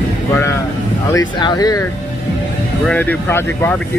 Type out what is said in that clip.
But at least out here, we're gonna do Project Barbecue.